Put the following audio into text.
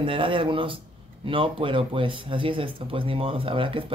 Entenderán y algunos no, pero pues así es esto, pues ni modo, habrá que esperar.